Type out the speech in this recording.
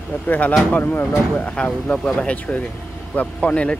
လၢတွဲဟးလၢခီၣ်တမုၢ်ဘျီ ပှၤဟးဝံၤဘျီ ပှၤဘၣ်ဟဲဆှၢက့ၤ ပှၤဖီၣ်န့ၢ်လၢ